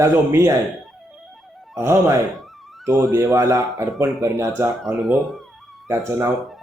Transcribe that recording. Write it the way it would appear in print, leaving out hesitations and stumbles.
जो मी आहे, अहम आहे, तो देवाला अर्पण करण्याचा अनुभव, त्याचं नाव.